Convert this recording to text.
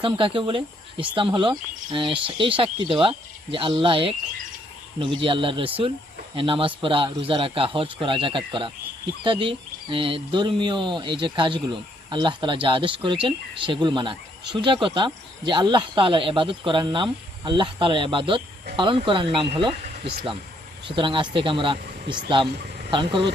ইসলাম কাকে বলে? ইসলাম হলো এই সাক্ষী দেওয়া যে আল্লাহ এক, নবীজি আল্লাহর রসুল, নামাজ পড়া, রোজা রাখা, হজ করা, জাকাত করা ইত্যাদি ধর্মীয় এই যে কাজগুলো আল্লাহ তাআলা যা আদেশ করেছেন সেগুলো মানা। সোজা কথা যে আল্লাহ তাআলার ইবাদত করার নাম, আল্লাহ তাআলার ইবাদত পালন করার নাম হলো ইসলাম। সুতরাং আজ থেকে আমরা ইসলাম পালন করব।